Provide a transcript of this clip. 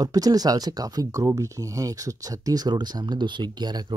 और पिछले साल से काफ़ी ग्रो भी किए हैं, 136 करोड़ के सामने 211 करोड़।